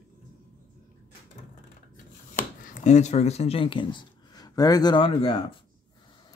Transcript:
And it's Ferguson Jenkins. Very good autograph.